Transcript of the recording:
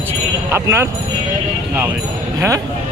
আপনার? না ভাই। হ্যাঁ।